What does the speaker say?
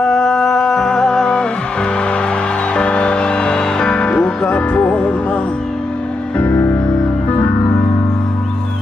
Ukapuma.